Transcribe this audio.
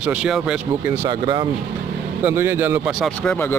Sosial, Facebook, Instagram. Tentunya jangan lupa subscribe agar